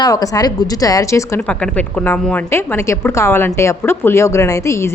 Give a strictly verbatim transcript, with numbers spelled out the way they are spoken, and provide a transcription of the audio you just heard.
ఒకసారి గుజ్జు తయారు చేసుకొని పక్కన పెట్టుకున్నాము అంటే మనకి ఎప్పుడు కావాలంటే అప్పుడు పులియోగరని అయితే ఈజీ.